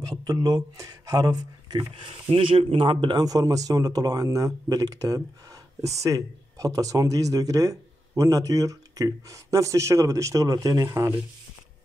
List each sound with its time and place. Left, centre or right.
0.3 s speech: right
0.6 s speech: right